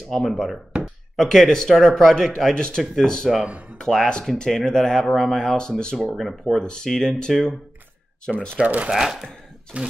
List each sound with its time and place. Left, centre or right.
0.1 s speech: centre
5.9 s speech: centre
6.6 s speech: centre
8.6 s speech: right
8.9 s speech: centre
9.7 s speech: right